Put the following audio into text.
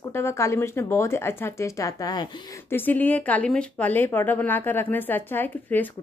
कुटा हुआ काली मिर्च में बहुत ही अच्छा टेस्ट आता है। तो इसीलिए काली मिर्च पहले ही पाउडर बनाकर रखने से अच्छा है कि फ्रेश।